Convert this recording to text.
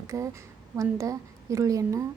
ಅದಕ್ಕೆ ಒಂದು ಈರುಳ್ಳಿಯನ್ನು.